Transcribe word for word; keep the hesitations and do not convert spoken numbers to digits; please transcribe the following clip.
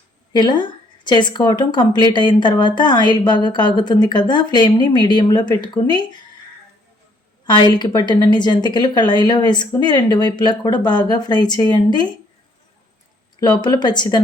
ఇలా చేసుకోవటం కంప్లీట్ అయిన తర్వాత ఆయిల్ బాగా కాగుతుంది కదా, ఫ్లేమ్ని మీడియంలో పెట్టుకుని ఆయిల్కి పట్టినన్ని జంతికలు కళాయిలో వేసుకుని రెండు వైపులా కూడా బాగా ఫ్రై చేయండి. లోపల పచ్చిదనం.